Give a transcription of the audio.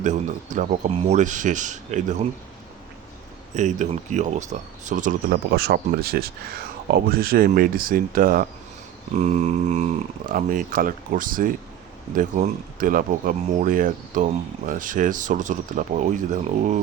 দেখুন তেলাপোকা মরে শেষ। এই দেখুন, এই দেখুন কি অবস্থা, ছোটো ছোটো তেলাপোকা সব মেরে শেষ। অবশেষে এই মেডিসিনটা আমি কালেক্ট করছি। দেখুন তেলাপোকা মরে একদম শেষ, ছোটো ছোটো তেলাপোকা। ওই যে দেখুন।